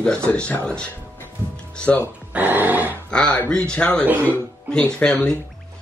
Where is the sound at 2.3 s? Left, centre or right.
Right.